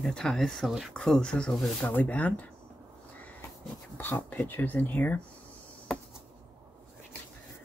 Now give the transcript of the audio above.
Magnetized so it closes over the belly band. You can pop pictures in here.